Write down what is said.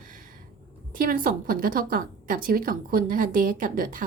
ที่มันส่งผลกระทบกับชีวิตของคุณนะคะ Death กับ The